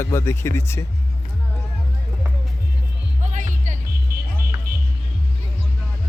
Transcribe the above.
একবার দেখিয়ে দিচ্ছি।